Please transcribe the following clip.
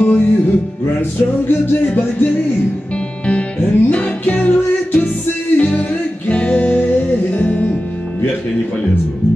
You growing stronger day by day, and I can't wait to see you again. Вверх я не полезу.